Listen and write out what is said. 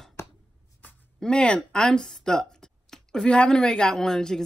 Man, I'm stuffed. If you haven't already got one of the chicken